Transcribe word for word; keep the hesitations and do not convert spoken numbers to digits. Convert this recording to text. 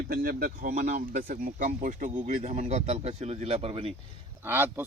पंजाब डख हवामान अभ्यासक, मुक्काम पोस्ट गुगळी, धामणगाव, तालुका सेलू, जिल्हा परभणी. आजपासून.